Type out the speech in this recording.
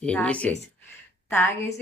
ఏం చేసేది? తాగేసి.